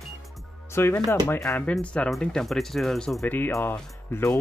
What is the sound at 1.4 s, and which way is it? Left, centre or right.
Speech, centre.